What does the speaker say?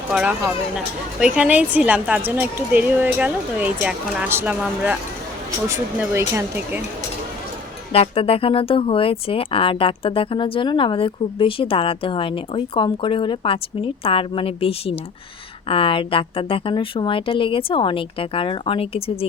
করা হবে না। ওইখানেই ছিলাম, তার জন্য একটু দেরি হয়ে গেল। তো এই যে এখন আসলাম আমরা, ওষুধ নেবো এইখান থেকে। ডাক্তার দেখানো তো হয়েছে, আর ডাক্তার দেখানোর জন্য না আমাদের খুব বেশি দাঁড়াতে হয়নি, ওই কম করে হলে 5 মিনিট, তার মানে বেশি না। আর ডাক্তার দেখানোর সময়টা লেগেছে অনেকটা, কারণ অনেক কিছু।